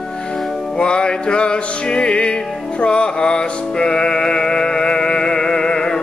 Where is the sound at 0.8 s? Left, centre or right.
Left.